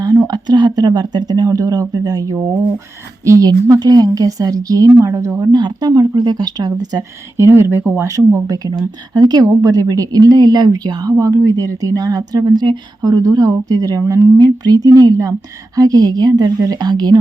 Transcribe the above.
ನಾನು ಹತ್ರ ಹತ್ತಿರ ಬರ್ತಿರ್ತೇನೆ, ಅವ್ರು ದೂರ ಹೋಗ್ತಿದ್ದೆ. ಅಯ್ಯೋ, ಈ ಹೆಣ್ಮಕ್ಳೇ ಹಂಗೆ ಸರ್, ಏನು ಮಾಡೋದು? ಅವ್ರನ್ನ ಅರ್ಥ ಮಾಡ್ಕೊಳ್ಳೋದೇ ಕಷ್ಟ ಆಗುತ್ತೆ ಸರ್. ಏನೋ ಇರಬೇಕು, ವಾಶ್ರೂಮ್ಗೆ ಹೋಗ್ಬೇಕೇನೋ, ಅದಕ್ಕೆ ಹೋಗಿ ಬರಲಿ ಬಿಡಿ. ಇಲ್ಲ ಇಲ್ಲ, ಯಾವಾಗಲೂ ಇದೇ ರೀತಿ, ನಾನು ಹತ್ರ ಬಂದರೆ ಅವರು ದೂರ ಹೋಗ್ತಿದ್ದಾರೆ, ನನ್ನ ಮೇಲೆ ಪ್ರೀತಿನೇ ಇಲ್ಲ, ಹಾಗೆ ಹೇಗೆ ಅಂತ ಇರ್ತಾರೆ. ಹಾಗೇನು.